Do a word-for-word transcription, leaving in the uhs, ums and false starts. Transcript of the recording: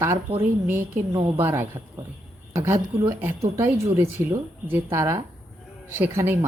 তারপরেই মেয়েকে নবার আঘাত করে। আঘাতগুলো এতটাই জোরে ছিল যে তারা সেখানেই।